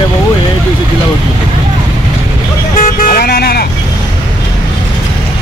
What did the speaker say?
బాబు, AITUC జిల్లా working.